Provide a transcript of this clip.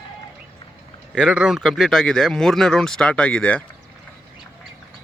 ಎರಡು round complete ಆಗಿದೆ, ಮೂರನೇ ರೌಂಡ್ ಸ್ಟಾರ್ಟ್ ಆಗಿದೆ.